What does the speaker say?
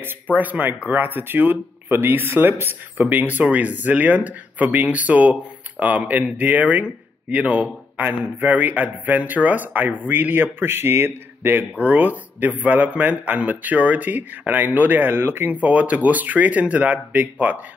Express my gratitude for these slips, for being so resilient, for being so endearing, you know, and very adventurous. I really appreciate their growth, development, and maturity. And I know they are looking forward to go straight into that big pot.